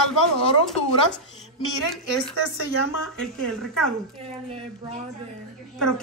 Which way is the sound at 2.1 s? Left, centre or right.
Left.